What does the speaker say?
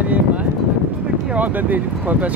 Mas tudo aqui é obra dele, parece.